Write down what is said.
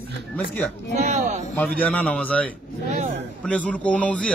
Umesikia? Mavijana na wazae. Place ulikuwa unauzia.